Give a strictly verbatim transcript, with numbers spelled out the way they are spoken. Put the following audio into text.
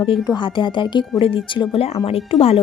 আমাকে একটু হাতে হাতে আর কি করে দিচ্ছিলো বলে আমার একটু ভালো।